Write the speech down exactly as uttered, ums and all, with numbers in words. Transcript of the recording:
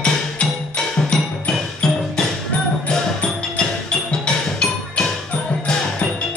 (no speech)